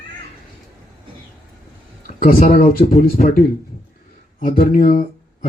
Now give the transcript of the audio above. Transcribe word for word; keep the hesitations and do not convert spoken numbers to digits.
कसारा गावचे पोलीस पाटील आदरणीय.